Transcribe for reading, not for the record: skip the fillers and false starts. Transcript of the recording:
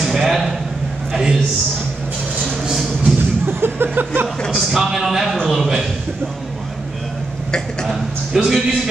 Bad? That is. Just comment on that for a little bit. Oh my God. It was a good music.